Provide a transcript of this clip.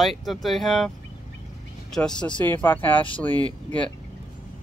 That they have, just to see if I can actually get.